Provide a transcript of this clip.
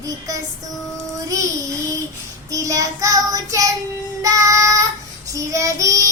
ಕಸ್ತೂರಿ ತಿಲಕವು ಚಂದ ಶಿರದಿ.